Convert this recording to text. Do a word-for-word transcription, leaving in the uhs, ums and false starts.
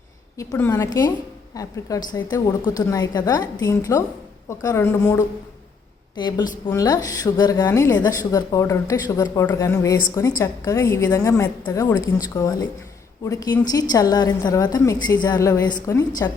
ఇప్పుడు మనకి ఆప్రికాట్స్ అయితే ఉడుకుతున్నాయి కదా, దీంట్లో ఒక రెండు మూడు టేబుల్ స్పూన్ల షుగర్ కానీ లేదా షుగర్ పౌడర్ ఉంటే షుగర్ పౌడర్ కానీ వేసుకొని చక్కగా ఈ విధంగా మెత్తగా ఉడికించుకోవాలి. ఉడికించి చల్లారిన తర్వాత మిక్సీ జార్లో వేసుకొని చక్క.